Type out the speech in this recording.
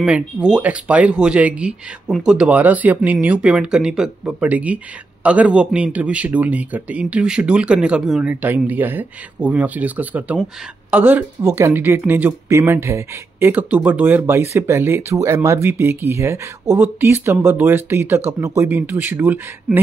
Payment वो expire हो जाएगी, उनको दोबारा से अपनी न्यू पेमेंट करनी पड़ेगी अगर वो अपनी इंटरव्यू शेड्यूल नहीं करते। इंटरव्यू शेड्यूल करने का भी उन्होंने टाइम दिया है, वो भी मैं आपसे डिस्कस करता हूँ। अगर वो कैंडिडेट ने जो पेमेंट है 1 अक्टूबर 2022 से पहले थ्रू MRV पे की है और वो 30 सितंबर 2023 तक अपना कोई भी इंटरव्यू शेड्यूल नहीं।